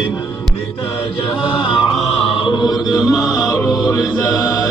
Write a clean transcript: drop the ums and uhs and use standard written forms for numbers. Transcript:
نتاجها عار ودمار ورزايا.